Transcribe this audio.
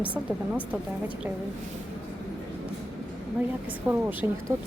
799 гривень. Ну, якість хороша, ніхто.